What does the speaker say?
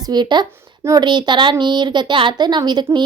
Sweet. ನೋಡ್ರಿ, ಈ ಥರ ನೀರ್ಗತೆ ಆತು. ನಾವು ಇದಕ್ಕೆ.